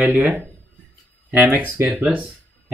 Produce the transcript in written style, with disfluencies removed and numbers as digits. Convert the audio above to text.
Value है mx square plus.